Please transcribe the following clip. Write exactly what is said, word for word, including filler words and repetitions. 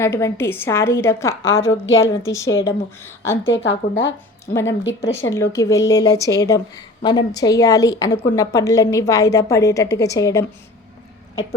అటువంటి శారీరక ఆరోగ్యాలను తీసేయడము, అంతేకాకుండా మనం డిప్రెషన్లోకి వెళ్ళేలా చేయడం, మనం చేయాలి అనుకున్న పనులన్నీ వాయిదా పడేటట్టుగా చేయడం. ఎప్పుడు.